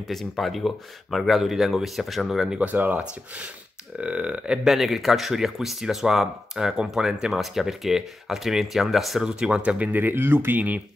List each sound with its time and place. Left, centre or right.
0.1 s speech: centre
2.6 s speech: right
4.0 s speech: right
4.6 s speech: centre
9.2 s speech: centre
9.6 s speech: right
9.9 s speech: right